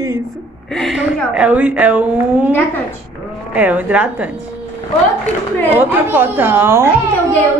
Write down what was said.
Isso. É um hidratante. É, um hidratante. Outro creme. Outro potão. Meu Deus.